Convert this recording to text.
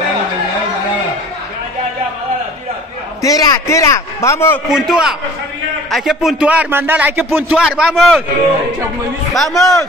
Tira, tira, vamos, puntúa. Hay que puntuar, Mandala, hay que puntuar, vamos. Vamos.